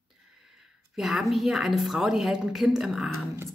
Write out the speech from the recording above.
Wir haben hier eine Frau, die hält ein Kind im Arm.